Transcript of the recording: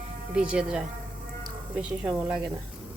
ভিজে যায়, বেশি সময় লাগে না।